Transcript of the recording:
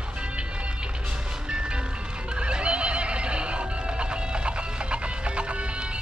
(no speech)